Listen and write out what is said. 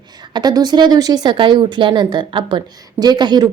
आता दुसऱ्या दिवशी सकाळी उठल्यानंतर आपण जे काही